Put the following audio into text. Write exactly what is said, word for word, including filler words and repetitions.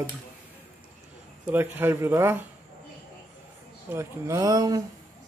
Será que vai virar? Será que não?